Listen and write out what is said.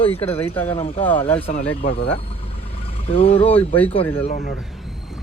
ಈ ಕಡೆ ರೈಟ್ ಆಗ ನಮ್ಗೆ ಅಳ್ಳಾಳ್ಸನ ಲೇಕ್ ಬರ್ತದೆ. ಇವರು ಈ ಬೈಕ್ ಇಲ್ಲೆಲ್ಲ ನೋಡಿ.